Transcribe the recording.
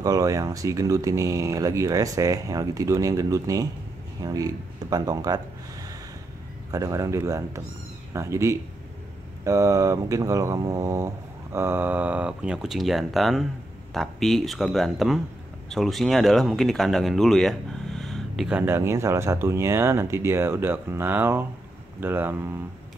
Kalau yang si gendut ini lagi rese, yang lagi tidur nih, yang gendut nih, yang di depan tongkat, kadang-kadang dia berantem. Nah, jadi mungkin kalau kamu punya kucing jantan tapi suka berantem, solusinya adalah mungkin dikandangin dulu ya. Dikandangin salah satunya, nanti dia udah kenal dalam.